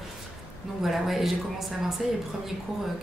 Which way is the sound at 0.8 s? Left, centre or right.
Centre.